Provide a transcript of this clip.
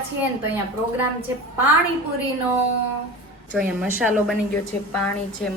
છીએ ને તો અહીંયા પ્રોગ્રામ છે પાણીપુરીનો. જો અહીંયા મસાલો બની ગયો છે, પાણી છે.